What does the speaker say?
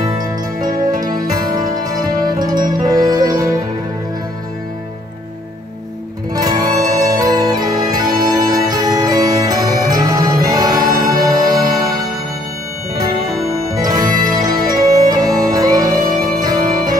(no speech)